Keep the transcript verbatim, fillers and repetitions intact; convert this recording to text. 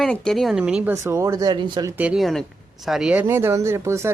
எனக்கு தெரியும் அந்த மினி பஸ் ஓடுது அப்படின்னு சொல்லி தெரியும் எனக்கு. சாரி, ஏற்கனவே இதை வந்து புதுசாக.